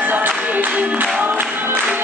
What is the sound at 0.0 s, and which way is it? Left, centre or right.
Music, right.